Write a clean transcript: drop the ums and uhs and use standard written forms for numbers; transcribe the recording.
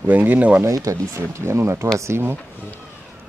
Wengine wanaita differently, yani unatoa simu.